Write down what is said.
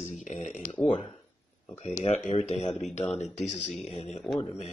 And in order. Okay, everything had to be done in decency and in order, man.